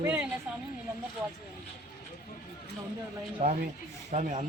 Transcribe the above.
స్వామి, స్వామి.